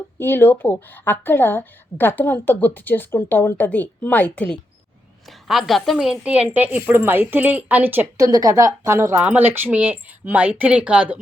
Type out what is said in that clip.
ఈలోపు అక్కడ గతం అంతా గుర్తు చేసుకుంటూ ఉంటుంది మైథిలి. ఆ గతం ఏంటి అంటే ఇప్పుడు మైథిలి అని చెప్తుంది కదా, తను రామలక్ష్మియే, మైథిలి కాదు.